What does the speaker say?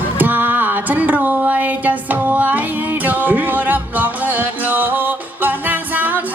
ถ้าฉันรวยจะสวยให้ดูรับรองเลิศโลกว่านางสาว